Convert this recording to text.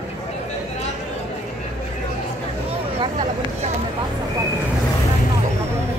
Guarda la polizia come passa qua vicino a noi, proprio.